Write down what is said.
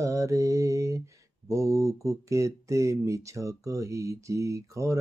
ରେ। ବୋଉକୁ କେତେ ମିଛ କହିଛି ଖରା।